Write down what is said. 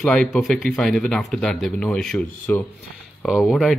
Fly perfectly fine even after that. There were no issues. So what I